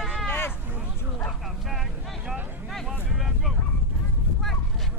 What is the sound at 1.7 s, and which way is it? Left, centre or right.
Vehicle, centre.